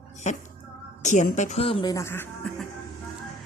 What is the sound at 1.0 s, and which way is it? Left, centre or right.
Speech, left.